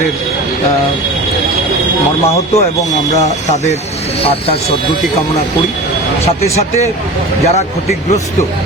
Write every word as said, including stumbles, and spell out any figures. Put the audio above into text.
আহ, মর্মাহত এবং আমরা তাদের আত্মার সদ্গতি কামনা করি। সাথে সাথে যারা ক্ষতিগ্রস্ত।